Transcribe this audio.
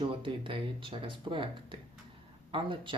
Ідеї через проекти. Але